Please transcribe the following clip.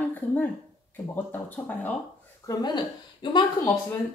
만큼을 이렇게 먹었다고 쳐봐요. 그러면은 요만큼 없으면.